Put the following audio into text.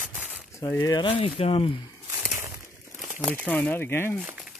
So yeah, I don't think I'll be trying that again.